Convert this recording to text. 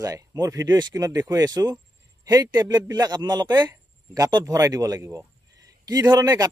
যায়, মোৰ ভিডিঅ' স্ক্ৰীণত দেখুৱাই আছোঁ। সেই টেবলেটবিলাক আপোনালোকে গাঁতত ভৰাই দিব লাগিব। কি ধৰণে গাঁত?